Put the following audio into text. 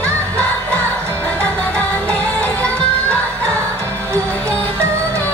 まだまだね。もっと受け止め。